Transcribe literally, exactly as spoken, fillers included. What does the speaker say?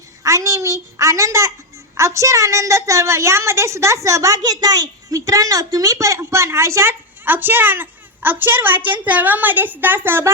आणि मी आनंद अक्षर आनंद चळवळ यामध्ये सुद्धा सहभाग घेत आहे. मित्रांनो, तुम्ही पण अशाच अक्षर अक्षर वाचन चळवळमध्ये सुद्धा सहभाग.